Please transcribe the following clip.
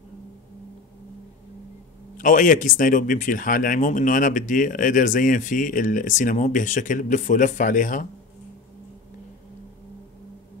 أو اي كيس نايلون بيمشي الحال. يعني المهم انه أنا بدي أقدر زين فيه السينامون بهالشكل، بلفه لف عليها.